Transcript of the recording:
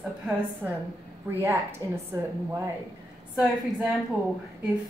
A person react in a certain way. So, for example, if